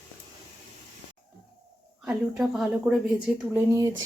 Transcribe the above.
আলুটা ভালো করে ভেজে তুলে নিয়েছি।